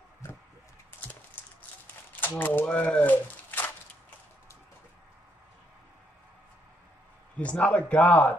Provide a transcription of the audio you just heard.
No way. He's not a god.